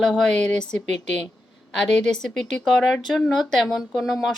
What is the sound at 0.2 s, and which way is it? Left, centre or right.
Speech, centre.